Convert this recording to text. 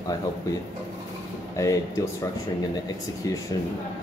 I help with a deal structuring and execution